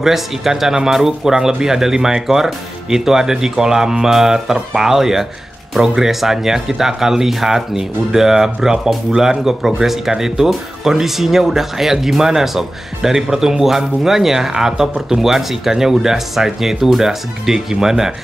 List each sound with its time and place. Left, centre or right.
0.0 s speech: centre